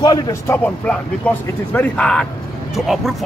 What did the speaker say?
Call it a stubborn plant because it is very hard to uproot.